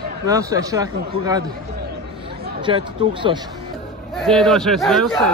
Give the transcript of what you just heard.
Velosipēds sākam, kur gadi? 4000. Dziedošais velosipēds.